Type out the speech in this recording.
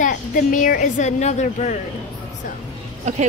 That the mirror is another bird. So. Okay.